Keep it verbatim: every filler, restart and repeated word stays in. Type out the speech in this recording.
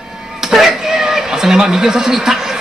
朝乃山右を差しにいった。